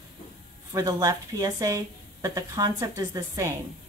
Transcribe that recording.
for the left PSA, but the concept is the same.